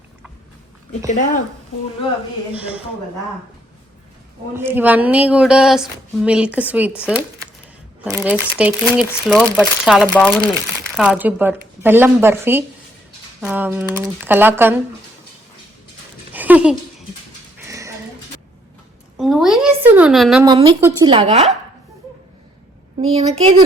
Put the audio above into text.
ఇక్కడ పూలు అవి ఏం దొరకవు కదా, ఓన్లీ. ఇవన్నీ కూడా milk sweets. Just taking it slow, but చాలా బాగున్నాయి. కాజు బెల్లం బర్ఫీ, కలాకండ్. నువ్వేం చేస్తున్నావు నాన్న? మమ్మీ కుర్చీలాగా నీ వెనకే.